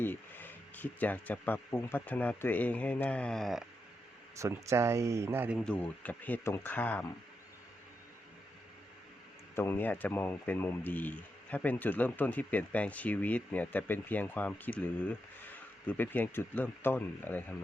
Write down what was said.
คิดอยากจะปรับปรุงพัฒนาตัวเองให้น่า สนใจน่าดึงดูดกับเพศตรงข้าม ตรงนี้จะมองเป็นมุมดี ถ้าเป็นจุดเริ่มต้นที่เปลี่ยนแปลงชีวิตเนี่ยแต่เป็นเพียงความคิดหรือเป็นเพียงจุดเริ่มต้นอะไรทำ